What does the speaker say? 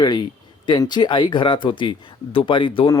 वेळी त्यांची आई घरात होती. दुपारी 2.